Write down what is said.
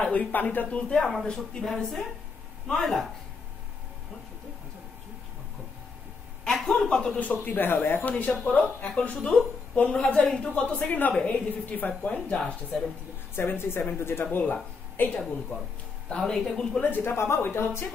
ওই পানিটা তুলতে আমাদের শক্তি ব্যয় হয়েছে 9 লাখ। এখন কতটুকু শক্তি ব্যয় হবে এখন হিসাব করো। এখন শুধু 15,000 ইন্টু কত সেকেন্ড হবে, এই যে 55 পয়েন্ট যা আসছে 7372 যেটা বললাম, এইটা গুণ করো। তাহলে এইটা গুণ করলে যেটা পাবা ওইটা হচ্ছে।